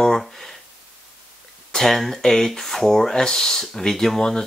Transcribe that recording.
1084S video monitor.